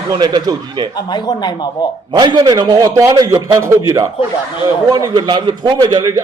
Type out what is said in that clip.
ခေါနဲ့တက်ချုပ်ကြီးနဲ့ အမိုင်းခေါနိုင်မှာပေါ့။ မိုင်းခေါနဲ့တော့ဟောသွားနဲ့ရွဖမ်းခုတ်ပြတာ ဟုတ်တာနိုင် ဟိုကနေပြီးလာပြီးထိုးမဲ့ကြလဲ။